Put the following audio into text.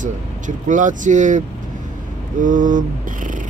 Circulație.